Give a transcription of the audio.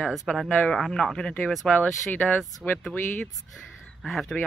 Does, but I know I'm not going to do as well as she does with the weeds. I have to be